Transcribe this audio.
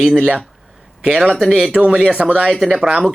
ചെയ്യുന്നില്ല? കേരളത്തിന്റെ ഏറ്റവും വലിയ സമുദായത്തിന്റെ പ്രാമുഖ്യം.